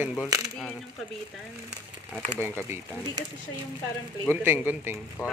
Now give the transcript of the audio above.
Balls. Hindi yun yung kabitan. Ah, ito ba yung kabitan? Hindi kasi siya yung parang plate. Gunting, gunting.